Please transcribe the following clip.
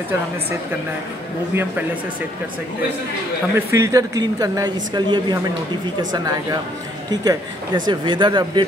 हमें सेट करना है वो भी हम पहले से सेट कर सकते हैं। हमें फ़िल्टर क्लीन करना है, इसके लिए भी हमें नोटिफिकेशन आएगा, ठीक है। जैसे वेदर अपडेट।